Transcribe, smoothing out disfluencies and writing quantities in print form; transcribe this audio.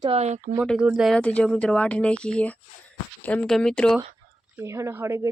તો એક મોટી તુરદાર હતી, જો મિત્રો, વાઢી નાખી છે. કેમ કે મિત્રો, એ હને હળી ગઈ.